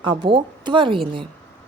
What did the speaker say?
Або тварини.